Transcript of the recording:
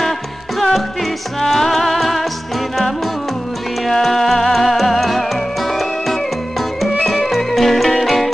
το χτίσα στην αμμούδια.